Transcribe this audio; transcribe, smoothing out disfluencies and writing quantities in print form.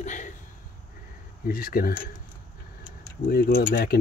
You're just gonna wiggle it back into